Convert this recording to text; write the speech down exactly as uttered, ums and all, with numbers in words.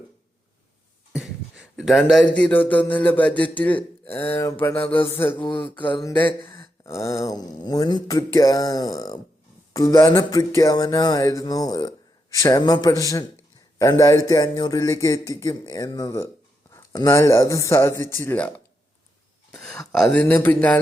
രണ്ടായിരത്തി ഇരുപത്തൊന്നിലെ ബജറ്റിൽ പിണറായി സർക്കാരിന്റെ മുൻ പ്രഖ്യാ പ്രധാന പ്രഖ്യാപനമായിരുന്നു ക്ഷേമ പെൻഷൻ രണ്ടായിരത്തി അഞ്ഞൂറിലേക്ക് എത്തിക്കും എന്നത്. എന്നാൽ അത് സാധിച്ചില്ല. അതിന് പിന്നാലെ.